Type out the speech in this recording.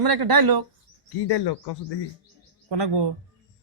আমার একটা ডায়লগ। কি ডায়লগ কত দেখি। কোনাগো।